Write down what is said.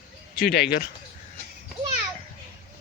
ચી ટાઈગર?